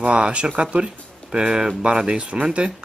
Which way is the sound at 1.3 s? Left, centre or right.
Right.